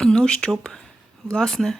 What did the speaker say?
Ну, щоб, власне,